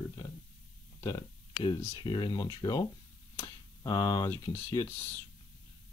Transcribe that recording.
That is here in Montreal. As you can see, it's